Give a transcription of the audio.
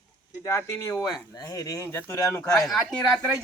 એ જાતી નહીં હોય. નહીં રીહીન જતું રહેવાનું ખાય. આજની રાત રહી.